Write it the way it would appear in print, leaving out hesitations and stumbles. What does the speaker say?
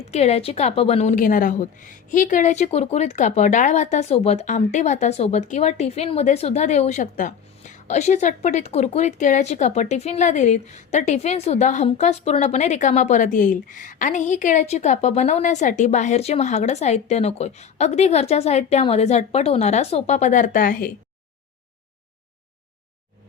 केळ्याची कापं बनवून घेणार आहोत. ही केळ्याची कुरकुरीत कापं डाळ भातासोबत, आमटी भातासोबत किंवा टिफिनमध्ये सुद्धा देऊ शकता. अशी चटपटीत कुरकुरीत केळ्याची कापं टिफिनला दिलीत तर टिफिनसुद्धा हमखास पूर्णपणे रिकामा परत येईल. आणि ही केळ्याची कापं बनवण्यासाठी बाहेरचे महागडं साहित्य नकोय, अगदी घरच्या साहित्यामध्ये झटपट होणारा सोपा पदार्थ आहे.